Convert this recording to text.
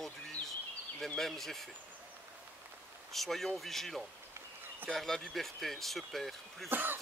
Produisent les mêmes effets. Soyons vigilants, car la liberté se perd plus vite.